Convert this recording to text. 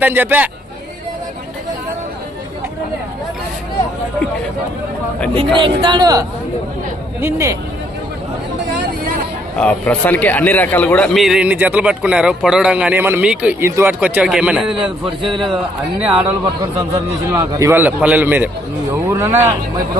అని చెప్పా. నిన్నే. ప్రస్తుతానికి అన్ని రకాలు కూడా మీరు ఎన్ని జతలు పట్టుకున్నారు? పొడవడం కానీ ఏమన్నా మీకు ఇంత వాటికి వచ్చేవాకి ఏమైనా? లేదు, పొడిచేది లేదు. అన్ని ఆడవాళ్ళు పట్టుకొని సంసారం చేసిన మాకు. ఇవాళ పల్లెల మీద. నువ్వు ఎవరినైనా ఇప్పుడు.